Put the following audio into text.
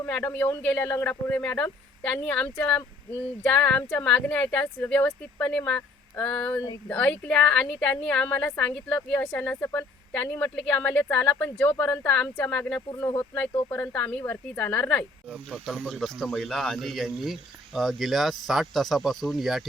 Madam येऊन गेल्या, लंगडापुरे madam. त्यांनी आमच्या ज्या आमच्या मागण्या आहेत त्या व्यवस्थितपणे ऐकल्या आणि त्यांनी आम्हाला सांगितलं की अशा नसं, पण त्यांनी म्हटलं की आम्हाला चाला, पण जोपर्यंत आमच्या मागण्या पूर्ण होत नाही तोपर्यंत आम्ही वरती जाणार नाही. प्रकल्पग्रस्त महिला आणि यांनी गेल्या 60 तासापासून या.